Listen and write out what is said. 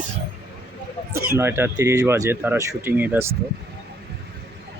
9:30 বাজে, তারা শুটিংয়ে ব্যস্ত।